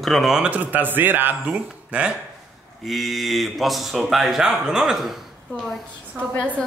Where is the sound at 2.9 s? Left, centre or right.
Centre.